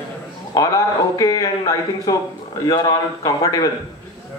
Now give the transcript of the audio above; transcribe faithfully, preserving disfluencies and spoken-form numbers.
All are okay and I think so you are all comfortable.